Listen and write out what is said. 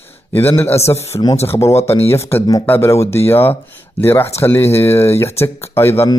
إذا للأسف المنتخب الوطني يفقد مقابلة ودية اللي راح تخليه يحتك أيضا.